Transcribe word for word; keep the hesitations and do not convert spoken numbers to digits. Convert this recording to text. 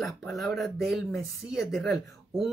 Las palabras del Mesías de Israel. Un